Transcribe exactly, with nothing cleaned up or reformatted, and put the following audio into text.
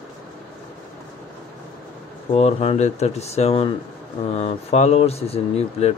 four hundred thirty-seven uh, followers. Is a new platform.